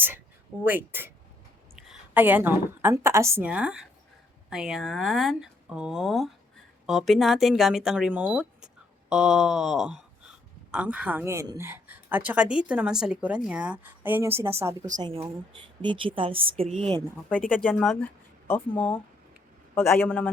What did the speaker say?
Wait. Ayan, oh. Ang taas niya. Ayan. Oh. Open natin gamit ang remote. Oh. Ang hangin. At saka dito naman sa likuran niya, ayan yung sinasabi ko sa inyong digital screen. Oh, pwede ka dyan mag-off mo. Pag ayaw mo naman.